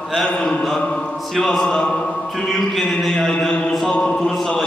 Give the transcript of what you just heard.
Erzurum'dan, Sivas'tan tüm yurt geneline yaydığı Ulusal Kurtuluş Savaşı.